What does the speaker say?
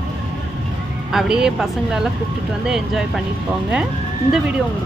அப்படியே பசங்களெல்லாம் கூப்பிட்டுட்டு வந்து என்ஜாய் பண்ணிட்டு போங்க. இந்த வீடியோ உங்களுக்கு.